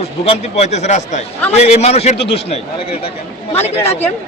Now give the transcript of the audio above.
ভোগান্তি পাইতেছে রাস্তায়, এই মানুষের তো দোষ নাই। মালিকের ডাকেন।